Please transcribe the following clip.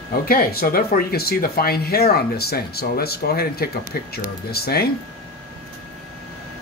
Okay, so therefore you can see the fine hair on this thing. So let's go ahead and take a picture of this thing.